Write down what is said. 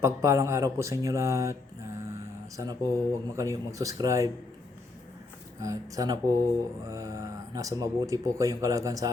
Pagpalang araw po sa inyo lahat. Sana po huwag makalimot mag-subscribe. At sana po nasa mabuti po kayong kalagayan sa.